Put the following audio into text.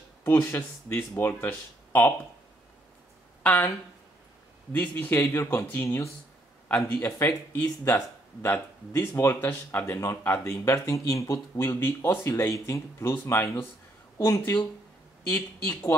Pushes this voltage up, and this behavior continues, and the effect is that this voltage at the inverting input will be oscillating plus minus until it